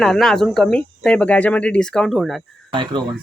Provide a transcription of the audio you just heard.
ना अजून कमी? तर हे बघा, याच्यामध्ये डिस्काउंट होणार. Micro oven.